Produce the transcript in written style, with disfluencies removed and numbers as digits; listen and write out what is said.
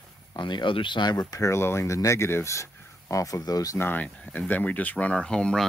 On the other side, we're paralleling the negatives off of those 9. And then we just run our home run.